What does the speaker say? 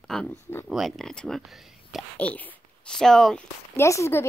What, not tomorrow, the 8th. So this is gonna be.